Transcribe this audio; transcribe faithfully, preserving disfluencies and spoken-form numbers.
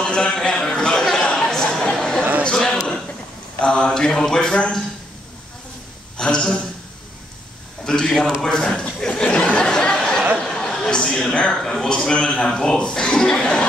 The time we have, everybody. So Evelyn, uh, do you have a boyfriend? A husband? But do you have a boyfriend? You see, in America, most women have both.